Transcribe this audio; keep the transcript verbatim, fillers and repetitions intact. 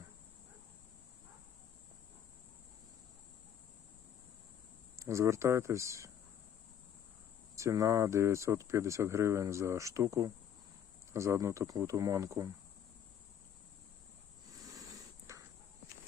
Звертайтесь, ціна дев'ятсот п'ятдесят гривень за штуку, за одну таку туманку.